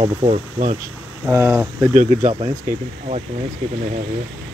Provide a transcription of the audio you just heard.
Before lunch. They do a good job landscaping. I like the landscaping they have here.